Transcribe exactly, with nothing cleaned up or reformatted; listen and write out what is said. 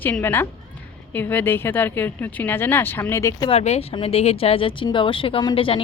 চিনবে না, এভাবে দেখে তো আর কেউ চিনা যায় না, সামনে দেখতে পারবে, সামনে দেখে যারা যা চিনবে অবশ্যই কমেন্টে জানিয়ে।